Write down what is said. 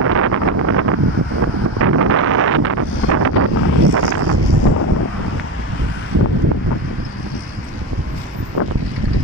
(no speech)